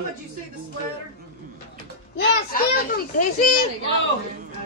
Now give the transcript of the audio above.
Did you see the sweater? Yeah, steal from. Is he?